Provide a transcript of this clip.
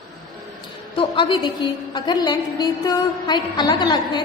तो अभी देखिए, अगर length, breadth, height अलग अलग है।